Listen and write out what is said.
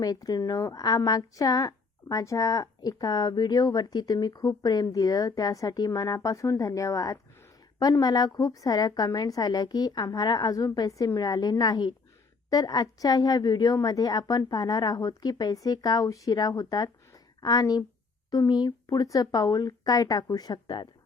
मैत्रिणींनो, मागच्या माझ्या एका व्हिडिओवरती तुम्ही खूप प्रेम दिलं, त्यासाठी मनापासून धन्यवाद. पण मला खूप साऱ्या कमेंट्स आल्या की आम्हाला अजून पैसे मिळाले नाहीत. तर आजच्या ह्या व्हिडिओमध्ये आपण पाहणार आहोत की पैसे का उशिरा होतात आणि तुम्ही पुढचं पाऊल काय टाकू शकतात.